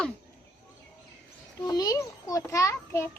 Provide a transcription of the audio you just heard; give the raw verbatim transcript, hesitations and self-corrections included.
তুমি কোথা থেকে?